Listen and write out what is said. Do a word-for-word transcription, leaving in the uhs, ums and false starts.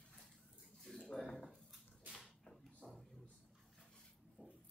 Display.